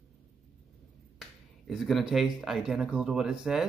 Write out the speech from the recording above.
Is it going to taste identical to what it says?